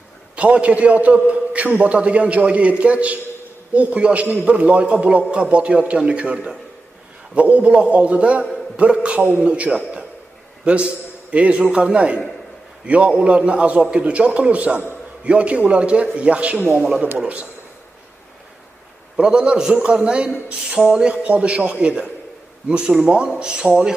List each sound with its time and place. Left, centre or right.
0.4 s a man's voice: right
19.1 s a man's voice: centre